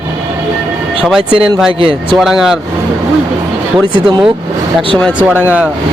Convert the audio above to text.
সবাই চেনেন ভাইকে, চুয়াডাঙ্গার পরিচিত মুখ। একসময় চুয়াডাঙ্গা।